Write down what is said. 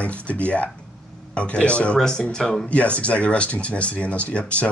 To be at. Okay, yeah, so like resting tone. Yes, exactly, resting tonicity and those. Yep.